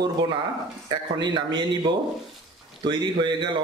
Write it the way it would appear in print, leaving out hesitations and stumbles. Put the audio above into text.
করব না, এখনই নামিয়ে নিব। তৈরি হয়ে গেল।